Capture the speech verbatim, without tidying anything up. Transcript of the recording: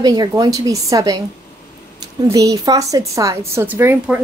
You're going to be subbing the frosted sides, so it's very important.